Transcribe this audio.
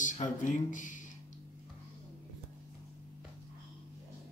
Having.